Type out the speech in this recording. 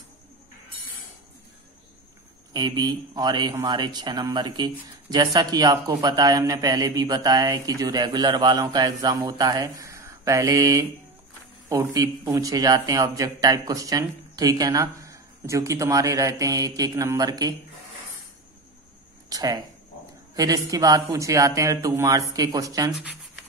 A B और ए हमारे 6 number के। जैसा कि आपको पता है, हमने पहले भी बताया है कि जो रेगुलर वालों का एग्जाम होता है पहले ओटी पूछे जाते हैं, object type question, ठीक है ना, जो कि तुम्हारे रहते हैं एक एक नंबर के 6। फिर इसके बाद पूछे जाते हैं 2 मार्क्स के क्वेश्चन।